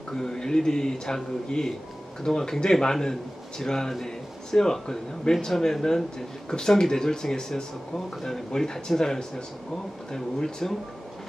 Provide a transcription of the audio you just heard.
그 LED 자극이 그동안 굉장히 많은 질환에 쓰여왔거든요. 맨 처음에는 이제 급성기 뇌졸중에 쓰였었고, 그 다음에 머리 다친 사람에 쓰였었고, 그 다음에 우울증,